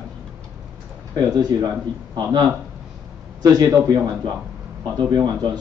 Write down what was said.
会有这些软体，好，那这些都不用安装，好，都不用安装。